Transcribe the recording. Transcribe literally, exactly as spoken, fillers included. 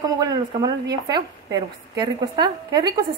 Cómo huelen los camarones, bien feo, pero pues, qué rico está, qué rico se